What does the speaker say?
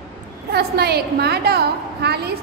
પ્રશ્ન 1માં ડ ખાલી.